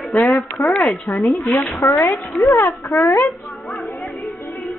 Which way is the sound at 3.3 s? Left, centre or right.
Centre.